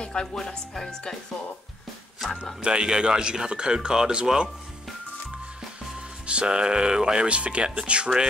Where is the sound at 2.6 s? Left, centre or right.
Right.